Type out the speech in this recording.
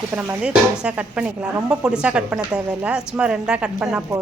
இப்போ நம்ம வந்து பொடிசாக கட் பண்ணிக்கலாம். ரொம்ப பொடிசாக கட் பண்ண தேவையில்லை, சும்மா ரெண்டாக கட் பண்ணால் போதும்.